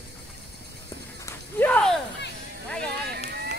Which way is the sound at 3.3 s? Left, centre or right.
Right.